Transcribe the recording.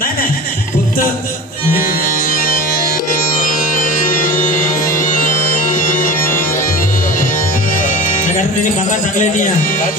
नाही नाही, फक्त कारण त्यांनी मागा चांगले नाही.